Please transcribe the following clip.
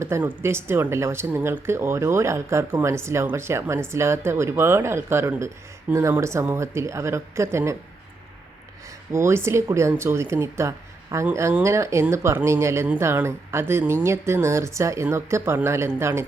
ഉദ്ദേശിച്ചുകൊണ്ടല്ല. പക്ഷെ നിങ്ങൾക്ക് ഓരോരോ ആൾക്കാർക്കും മനസ്സിലാവും. പക്ഷെ മനസ്സിലാകാത്ത ഒരുപാട് ആൾക്കാരുണ്ട് ഇന്ന് നമ്മുടെ സമൂഹത്തിൽ. അവരൊക്കെ തന്നെ വോയിസിലെ കൂടിയാണ് ചോദിക്കുന്നത്, ഇത്ത അങ്ങനെ എന്ന് പറഞ്ഞു കഴിഞ്ഞാൽ എന്താണ് അത്, നിയ്യത്ത് നേർച്ച എന്നൊക്കെ പറഞ്ഞാൽ എന്താണ്?